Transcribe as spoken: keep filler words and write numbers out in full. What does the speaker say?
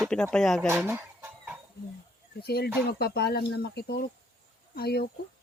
Pinapayagan, ano? Si L J magpapaalam na makitulog. Ayaw ko.